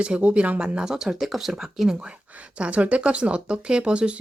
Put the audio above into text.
제곱이랑 만나서 절대값으로 바뀌는 거예요. 자, 절대값은 어떻게 벗을 수